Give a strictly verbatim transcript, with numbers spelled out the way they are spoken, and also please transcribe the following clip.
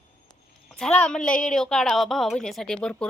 चला म्हणलं व्हिडिओ काढावा भावा बहिणीसाठी भरपूर.